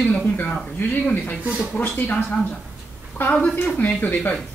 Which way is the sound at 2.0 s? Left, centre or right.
Left.